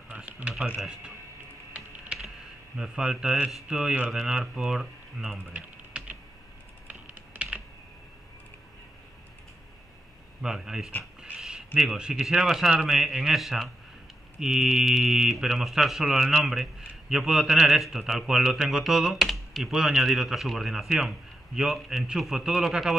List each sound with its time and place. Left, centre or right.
0.1 s speech: centre
0.7 s speech: centre
2.1 s typing: centre
2.8 s speech: centre
5.9 s typing: centre
10.4 s speech: centre
11.1 s a sound: centre
11.8 s speech: centre